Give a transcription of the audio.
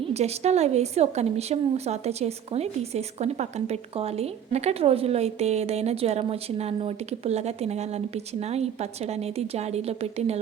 Just అలా వేసి ఒక్క నిమిషం సోతే చేసుకొని తీసేసుకొని పక్కన పెట్టుకోవాలి. వెనకటి రోజుల్లో అయితే ఏదైనా జ్వరం వచ్చినా, నోటికి పుల్లగా తినగాలనిపించినా ఈ పచ్చడి అనేది జాడీలో పెట్టి నిల్వ.